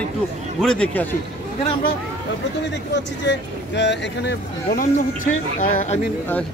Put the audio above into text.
একটু ঘুরে দেখে আসি। এখানে আমরা প্রথমে দেখতে পাচ্ছি যে এখানে বনান্য হচ্ছে, I mean.